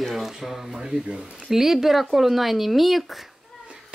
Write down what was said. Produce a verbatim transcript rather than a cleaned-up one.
E așa mai liber. Liber acolo, nu ai nimic.